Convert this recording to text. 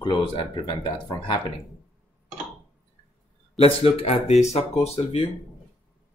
Close and prevent that from happening. Let's look at the subcostal view.